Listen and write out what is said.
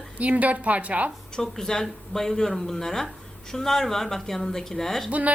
24 parça. Çok güzel, bayılıyorum bunlara. Şunlar var bak yanındakiler. Bunlar.